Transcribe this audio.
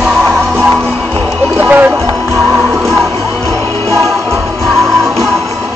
Look at the bird.